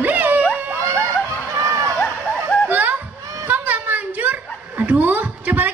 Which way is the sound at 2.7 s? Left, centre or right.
Right.